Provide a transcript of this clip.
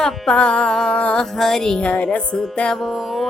Ayyappa Harihara సుతవో.